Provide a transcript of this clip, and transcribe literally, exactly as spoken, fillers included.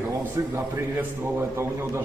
Он всегда приветствовал это, у него даже.